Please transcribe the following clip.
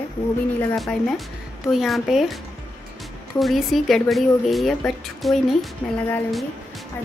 वो भी नहीं लगा पाई मैं। तो यहाँ पे थोड़ी सी गड़बड़ी हो गई है, बट कोई नहीं, मैं लगा लूँगी। और